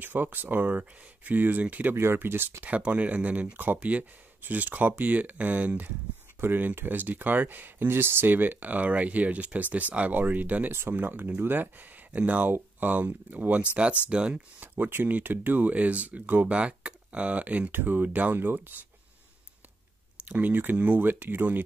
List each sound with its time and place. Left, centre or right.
0.0 s speech: right
2.1 s speech: right
2.6 s speech: right
6.4 s speech: right
10.7 s speech: right
11.0 s speech: right
14.0 s speech: centre
14.3 s speech: right
16.5 s speech: right
20.2 s speech: right